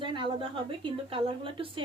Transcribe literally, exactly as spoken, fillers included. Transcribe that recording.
Design আলাদা হবে, কিন্তু কালারগুলো একটু সেম।